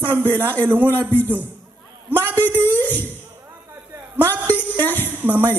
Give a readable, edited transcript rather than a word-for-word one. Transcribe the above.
Sambela Elongo na bino. Mabidi mabi mama.